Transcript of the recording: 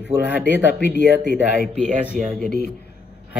Full HD tapi dia tidak IPS ya, jadi.